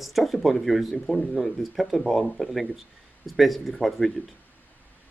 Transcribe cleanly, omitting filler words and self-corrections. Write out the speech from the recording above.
Structural point of view, it's important to know that this peptide bond, peptide linkage, is basically quite rigid.